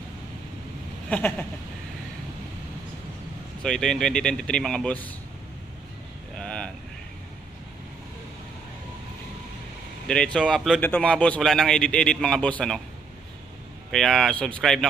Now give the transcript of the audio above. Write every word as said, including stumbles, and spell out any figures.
So ito yung twenty twenty-three mga boss. Yan. Diretso upload na to mga boss, wala nang edit-edit mga boss ano. Kaya subscribe na.